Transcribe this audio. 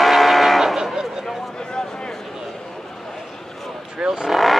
Trail.